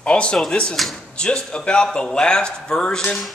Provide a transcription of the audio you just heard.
Also, this is just about the last version.